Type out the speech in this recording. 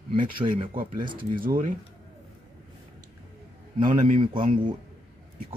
Make sure imekuwa placed vizuri. Naona mimi kwangu iko.